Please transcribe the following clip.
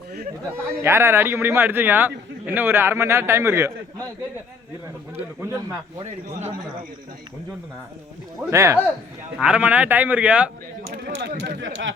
யார் யார் அடிக்க முடியுமோ அடிச்சுங்க. இன்னும் ஒரு அரை மணி நேரம் டைம் இருக்கு. டேய், அரை மணி நேரம் டைம் இருக்கு.